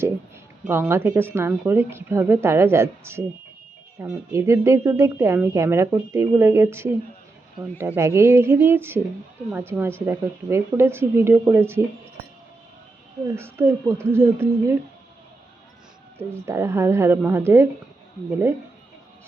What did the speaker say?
গঙ্গা থেকে স্নান করে কিভাবে তারা যাচ্ছে। এদের দেখতে দেখতে আমি ক্যামেরা করতেই ভুলে গেছি, ফোনটা ব্যাগেই রেখে দিয়েছি। তো মাঝে মাঝে দেখো একটু বের করেছি, ভিডিও করেছি রাস্তায় পথযাত্রীদের। তো তারা হর হর মহাদেব বলে।